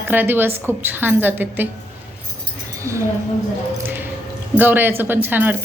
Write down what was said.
11 दिवस खूप छान जातात ते. गौरायाचं पण छान वाटतं.